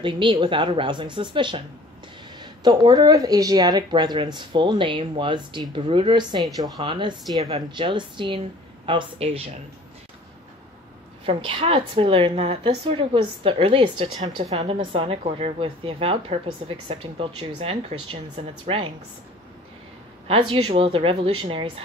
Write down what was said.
Meet without arousing suspicion. The Order of Asiatic Brethren's full name was Die Brüder St. Johannes die Evangelisten aus Asien. From Katz, we learn that this order was the earliest attempt to found a Masonic order with the avowed purpose of accepting both Jews and Christians in its ranks. As usual, the revolutionaries